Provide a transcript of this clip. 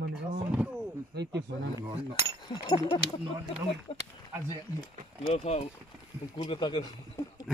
Ei ti hman a.